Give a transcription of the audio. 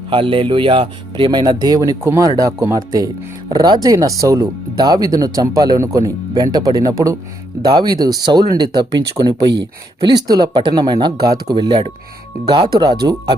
హల్లెలూయా. ప్రియమైన దేవుని కుమారుడా, కుమార్తె, రాజైన సౌలు దావీదును చంపాలనుకొని వెంటపడినప్పుడు దావీదు సౌలు నుండి తప్పించుకొని పోయి ఫిలిష్తీయుల పట్టణమైన గాతుకు వెళ్ళాడు. గాతు రాజు.